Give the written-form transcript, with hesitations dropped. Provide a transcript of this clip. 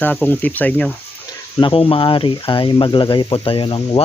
Akong tip sa inyo na kung maaari ay maglagay po tayo ng